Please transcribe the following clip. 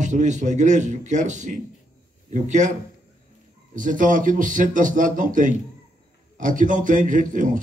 Construir sua igreja? Eu quero sim. Eu quero. Então aqui no centro da cidade não tem. Aqui não tem de jeito nenhum.